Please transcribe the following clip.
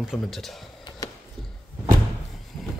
Implemented.